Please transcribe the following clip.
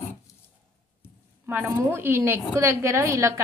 మనము ఈ నెక్ దగ్గర ఇలా.